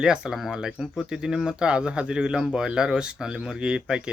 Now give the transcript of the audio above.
আসসালামু আলাইকুম। প্রতিদিনের মতো আজও হাজির হইলাম ব্রয়লার ও সোনালী মুরগি পাইকারি।